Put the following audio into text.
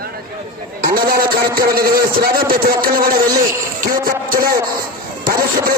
అన్నదాన కార్యక్రమం నిర్వహిస్తున్నారు. ప్రతి ఒక్కరు కూడా వెళ్ళి క్యూ పద్ధతిలో పరిశుభ్ర.